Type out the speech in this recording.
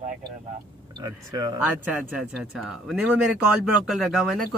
अच्छा। अच्छा अच्छा अच्छा अच्छा, नहीं वो मेरे कॉल ब्लॉक लगा हुआ है ना।